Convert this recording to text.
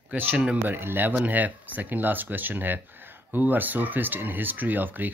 Question number 11 है, second last question है, who are sophist in history of Greek?